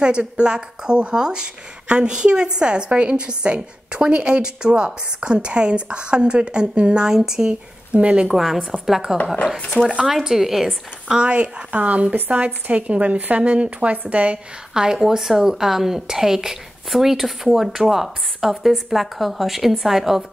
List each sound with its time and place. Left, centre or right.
0.0 s a woman's voice: right
7.9 s a woman's voice: right
8.3 s a woman's voice: centre
11.1 s speech: right
14.7 s a woman's voice: centre